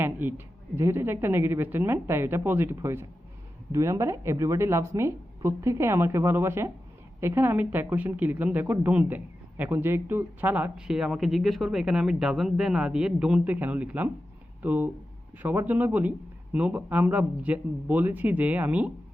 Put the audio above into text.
Can eat. যেহেতু এটা একটা নেগেটিভ স্টেটমেন্ট, তাই এটা পজিটিভ হয়েছে। 2 নম্বরে, Everybody loves me, প্রত্যেকেই আমাকে ভালোবাসে। এখানে আমি ট্যাগ কোয়েশ্চেন কি লিখলাম দেখো, don't they. এখন যে একটু চালাক সে আমাকে জিজ্ঞেস করবে এখানে আমি ডাজন্ট দে না দিয়ে don't they কেন লিখলাম। তো সবার জন্য বলি, নো, আমরা বলেছি যে আমি।